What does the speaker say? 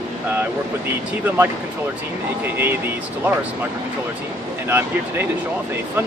I work with the Tiva microcontroller team, aka the Stellaris microcontroller team, and I'm here today to show off a fun